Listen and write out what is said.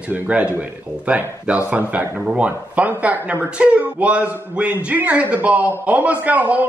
2 and graduated. Whole thing. That was fun fact number 1. Fun fact number 2 was when Junior hit the ball, almost got a hole